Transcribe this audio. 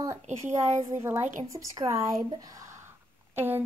If you guys leave a like and subscribe, and